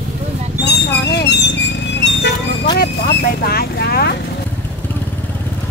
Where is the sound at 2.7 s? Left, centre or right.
Left.